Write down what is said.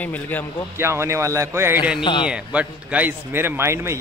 मिल गए हमको। क्या होने वाला है कोई आइडिया नहीं है, बट गाइस मेरे माइंड में।